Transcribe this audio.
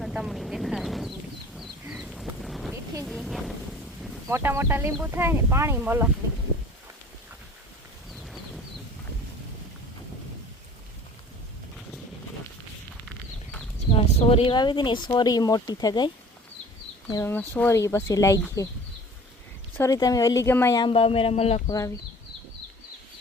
તમને દેખાય મીઠી જ છે. મોટા મોટા લીંબુ થાય ને પાણી મલક. સોરી વાવી હતી ને, સોરી મોટી થઈ ગઈ. એમાં સોરી પછી લાગી છે. સોરી તમે ઓલી ગમાઈ આંબા મેરા મલક વાવી.